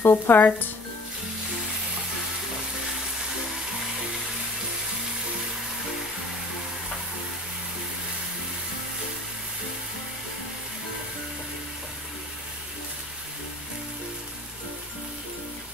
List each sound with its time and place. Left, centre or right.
0.0 s speech: left